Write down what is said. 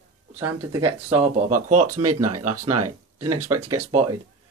What time did they get to Sawbow? About quarter to midnight last night. Didn't expect to get spotted.